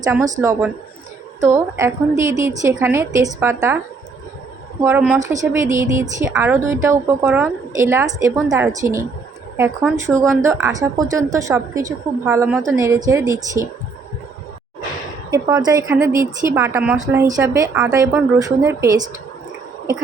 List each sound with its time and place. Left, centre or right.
0.0 s a woman's voice: centre
4.8 s a woman's voice: centre
15.3 s a woman's voice: centre